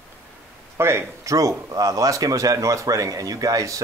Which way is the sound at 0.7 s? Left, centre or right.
Right.